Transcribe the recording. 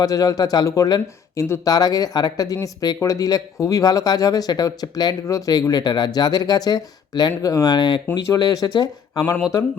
পচা জলটা চালু করলেন, কিন্তু তার আগে আরেকটা জিনিস স্প্রে করে দিলে খুবই ভালো কাজ হবে, সেটা হচ্ছে plant growth regulator. আর যাদের কাছে প্ল্যান্ট মানে কুঁড়ি চলে এসেছে আমার মতন।